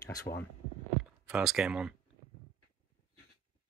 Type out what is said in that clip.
That's one. First game on.